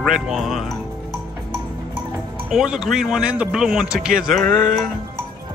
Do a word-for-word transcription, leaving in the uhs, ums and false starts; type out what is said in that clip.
Red one. Or the green one and the blue one together.